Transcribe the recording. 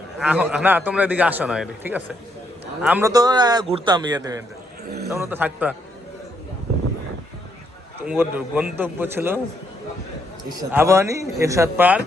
না, তোমরা এদিকে আসো না, এদিকে ঠিক আছে। আমরা তো ঘুরতাম ইয়েতে, তোমরা তো থাকতা। তোমার গন্তব্য ছিল আবাহনী এরশাদ পার্ক।